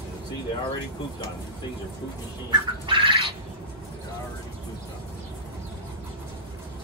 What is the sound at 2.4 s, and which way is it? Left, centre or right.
Bird, centre.